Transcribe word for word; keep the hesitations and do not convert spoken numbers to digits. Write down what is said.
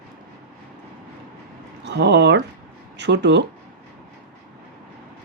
হর ছোট।